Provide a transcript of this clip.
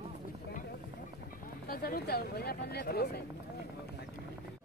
तो जरूर जाओ भैया, अपन लेत।